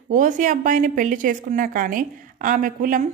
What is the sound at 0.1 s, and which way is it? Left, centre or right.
A woman's voice, right.